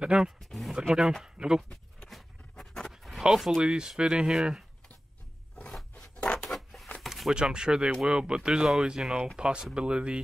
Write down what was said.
That down, cut more down. There we go. Hopefully these fit in here, which I'm sure they will, but there's always, you know, possibility.